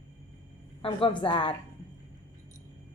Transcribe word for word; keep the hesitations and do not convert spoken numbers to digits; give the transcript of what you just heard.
ทำความสะอาด